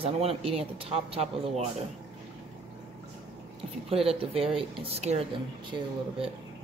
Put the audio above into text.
I don't want them eating at the top of the water. If you put it at the very, it scared them too a little bit.